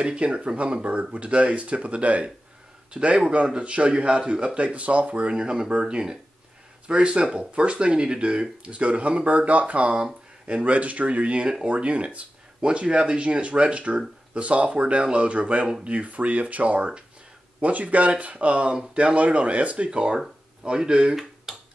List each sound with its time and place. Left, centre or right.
0.0 s a man's voice: right
5.3 s speech: right
21.5 s finger snapping: centre